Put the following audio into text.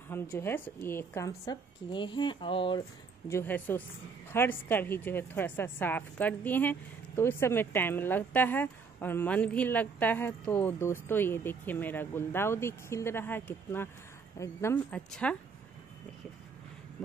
हम जो है ये काम सब किए हैं और जो है सो फर्श का भी जो है थोड़ा सा साफ कर दिए हैं। तो इस सब में टाइम लगता है और मन भी लगता है। तो दोस्तों ये देखिए मेरा गुलदाउदी खिल रहा है, कितना एकदम अच्छा, देखिए।